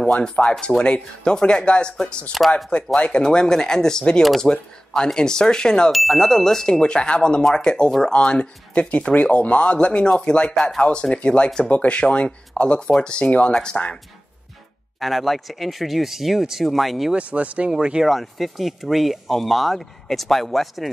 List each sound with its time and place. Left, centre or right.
0.0 s speech: centre
2.4 s speech: centre
3.0 s speech: centre
5.9 s speech: centre; by 10.5 s left
10.5 s speech: centre
10.8 s speech: centre
15.0 s speech: centre
17.1 s speech: right
17.6 s speech: centre
18.0 s speech: centre